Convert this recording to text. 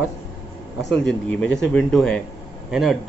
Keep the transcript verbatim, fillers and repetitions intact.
असल ज़िंदगी में, जैसे विंडो है, है ना।